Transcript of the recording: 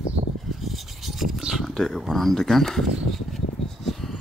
Try and do it with one hand again.